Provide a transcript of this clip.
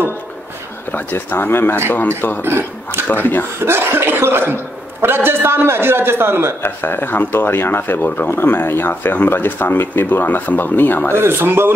राजस्थान में मैं तो हम तो हरियाणा। राजस्थान में जी, राजस्थान में। ऐसा है, हम तो हरियाणा से बोल रहा हूँ ना मैं, यहाँ से हम राजस्थान में इतनी दूर आना संभव नहीं है हमारे। संभव।